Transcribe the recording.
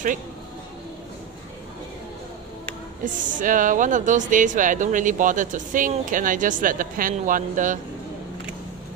Trick. It's one of those days where I don't really bother to think and I just let the pen wander.